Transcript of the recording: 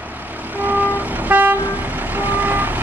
(no speech)